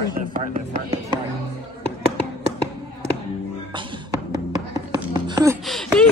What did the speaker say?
Right, left, right, left, right, left, right.